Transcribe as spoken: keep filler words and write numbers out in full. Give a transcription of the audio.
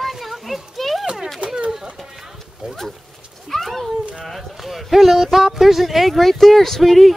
Over there. Thank you. Here, Lilipop, there's an egg right there, sweetie.